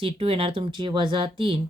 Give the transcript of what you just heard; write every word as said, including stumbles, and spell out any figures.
C to येणार तुमची वजा तीन.